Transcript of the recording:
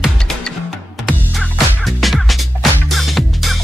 (no speech)